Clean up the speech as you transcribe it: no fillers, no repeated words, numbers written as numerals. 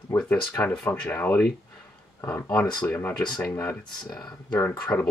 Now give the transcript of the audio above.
with this kind of functionality. Honestly, I'm not just saying that. They're incredible.